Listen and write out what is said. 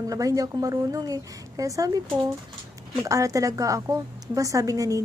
Maglaba, hindi ako marunong eh. Kaya sabi ko, mag-aral talaga ako. Diba sabi nga ni